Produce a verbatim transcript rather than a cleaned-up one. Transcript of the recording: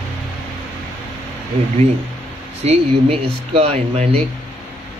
What are you doing? See, you make a scar in my leg.